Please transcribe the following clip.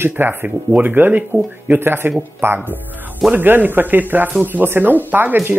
De tráfego, o orgânico e o tráfego pago. O orgânico é aquele tráfego que você não paga de